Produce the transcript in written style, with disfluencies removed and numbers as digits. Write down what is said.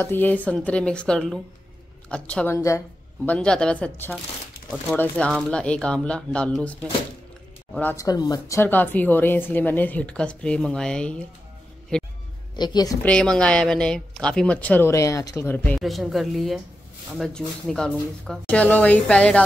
तो ये संतरे मिक्स कर लूँ, अच्छा बन जाए, बन जाता है वैसे अच्छा। और थोड़ा सा आंवला, एक आंवला डाल लूँ उसमें। और आजकल मच्छर काफ़ी हो रहे हैं, इसलिए मैंने हिट का स्प्रे मंगाया है। ये हिट, एक ये स्प्रे मंगाया है मैंने, काफ़ी मच्छर हो रहे हैं आजकल घर पे। ऑपरेशन कर ली है, अब मैं जूस निकालूंगी इसका। चलो वही पहले डाल।